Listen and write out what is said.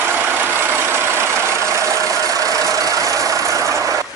(no speech)